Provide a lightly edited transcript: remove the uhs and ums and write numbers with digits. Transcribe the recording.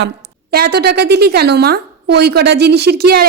এত টাকা দিলি কেন মা? ওই কটা জিনিসের কি আর